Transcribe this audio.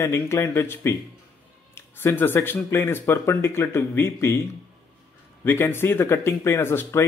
And inclined to HP. Since the section plane is perpendicular to VP, we can see the cutting plane as a straight.